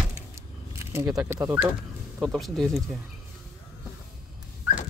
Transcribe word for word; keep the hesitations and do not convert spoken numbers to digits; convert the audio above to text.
Ini kita kita tutup, tutup sendiri dia.